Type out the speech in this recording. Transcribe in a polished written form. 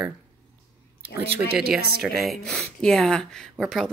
Which we did yesterday. Yeah, we're probably